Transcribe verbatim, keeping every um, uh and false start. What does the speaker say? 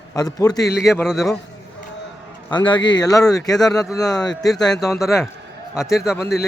ಅದು ಪೂರ್ತಿ ಇಲ್ಲಿಗೆ ಬರೋದು. ಹಂಗಾಗಿ ಎಲ್ಲರೂ ಕೇದಾರನಾಥನ ತೀರ್ಥ ಏನು ತಗೊಂತಾರೆ, ಆ ತೀರ್ಥ ಬಂದು ಇಲ್ಲಿ.